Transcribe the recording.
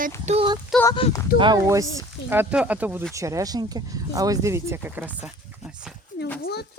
То. А ось, а то будуть черешеньки. А ось дивіться, яка краса. Ось. Ну вот.